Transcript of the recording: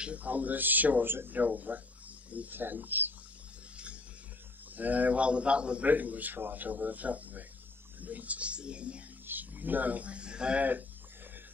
On the shores at Dover in tents, while the Battle of Britain was fought over the top of it. Did you see any action? No.